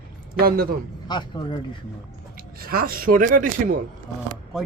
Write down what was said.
জান না তখন। 700 টাকা ডিসিমল। 700 টাকা ডিসিমল? হ্যাঁ।